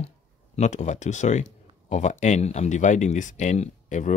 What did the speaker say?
not over 2, sorry, over n. I'm dividing this n every